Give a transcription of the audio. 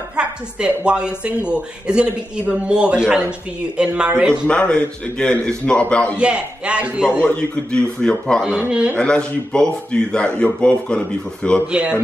Practiced it while you're single, it's going to be even more of a challenge for you in marriage. Because marriage, again, is not about you. Yeah, it actually it's about what you could do for your partner. And as you both do that, you're both going to be fulfilled. Yeah. But